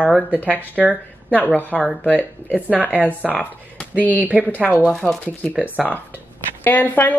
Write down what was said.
Hard, the texture, not real hard, but it's not as soft. The paper towel will help to keep it soft. And finally,